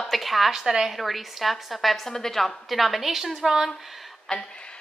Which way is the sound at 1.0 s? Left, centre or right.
Centre.